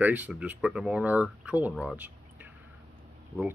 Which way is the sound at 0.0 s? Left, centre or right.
Centre.